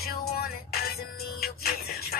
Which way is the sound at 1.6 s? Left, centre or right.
Left.